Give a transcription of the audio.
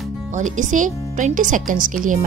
और इसे 20 सेकंड्स के लिए।